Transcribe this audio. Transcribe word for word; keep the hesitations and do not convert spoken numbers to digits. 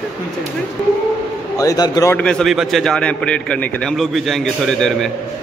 और इधर ग्राउंड में सभी बच्चे जा रहे हैं परेड करने के लिए, हम लोग भी जाएंगे थोड़ी देर में।